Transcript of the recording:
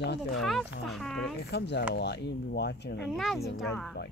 Not there all the time, but it comes out a lot. You can be watching them and you see the red like.